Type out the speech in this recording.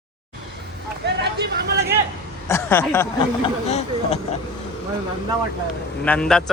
नंदाचं.